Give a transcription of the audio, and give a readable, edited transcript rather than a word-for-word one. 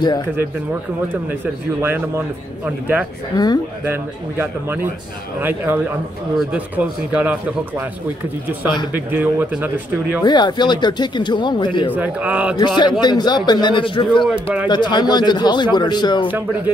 Because they've been working with them. They said if you land them on the deck, then we got the money. And we were this close, and he got off the hook last week because he just signed a big deal with another studio. Yeah, I feel like they're taking too long with you. He's like, oh, Todd, you're setting things up, and then it's do it, but the timelines in Hollywood are so. Somebody gave